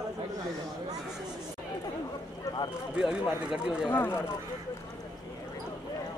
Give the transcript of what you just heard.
अभी अभी मारते गर्दी हो जाएगा, अभी मारते।